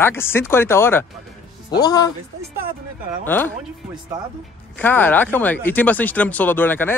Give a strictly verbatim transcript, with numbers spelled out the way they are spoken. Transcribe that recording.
Caraca, cento e quarenta horas? Porra! Está estado, né, cara? Onde, onde foi? Estado? Caraca, moleque. E tem bastante trampo de soldador lá em Canela?